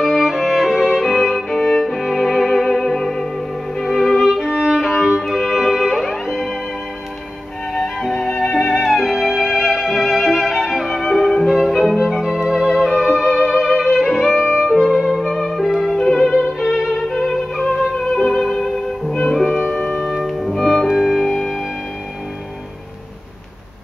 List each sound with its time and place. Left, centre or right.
0.0 s violin: centre
5.2 s music: centre
8.5 s music: centre
16.0 s violin: centre
17.1 s music: centre
18.4 s music: centre
19.6 s music: left
19.9 s music: centre